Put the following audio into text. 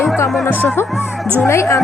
কামনা সহ জুলাই।